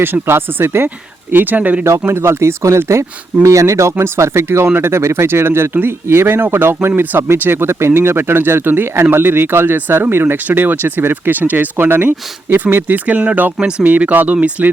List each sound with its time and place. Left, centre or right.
0.0 s speech: right
1.8 s speech: right